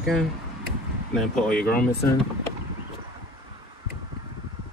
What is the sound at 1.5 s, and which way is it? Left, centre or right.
Speech, left.